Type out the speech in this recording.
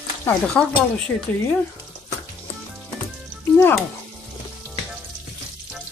Nou, de gehaktballen zitten hier. Nou.